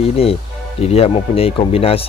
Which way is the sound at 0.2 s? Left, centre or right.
Left.